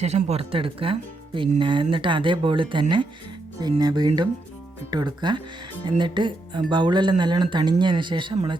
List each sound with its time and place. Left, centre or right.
0.0 s speech: right